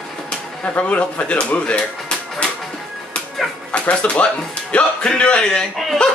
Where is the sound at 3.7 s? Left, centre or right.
Left.